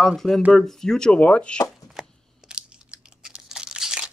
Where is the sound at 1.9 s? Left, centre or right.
Centre.